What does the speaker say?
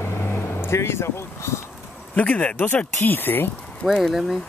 Here is a whole. Look at that. Those are teeth, eh? Wait, let me.